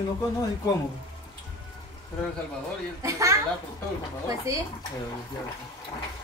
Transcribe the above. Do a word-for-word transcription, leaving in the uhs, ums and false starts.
No conoce cómo. Pero El Salvador y él tiene que velar por todo El Salvador. Pues sí. Pero es cierto.